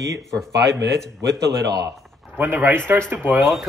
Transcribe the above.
Heat for 5 minutes with the lid off. When the rice starts to boil,